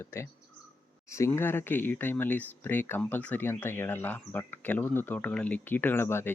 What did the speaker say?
ಸಿಂಗಾರಕ್ಕೆ ಈ ಟೈಮಲ್ಲಿ spray compulsory ಅಂತ ಹೇಳಲ್ಲ, ಬಟ್ ಕೆಲವೊಂದು ತೋಟಗಳಲ್ಲಿ ಕೀಟಗಳ ಬಾಧೆ.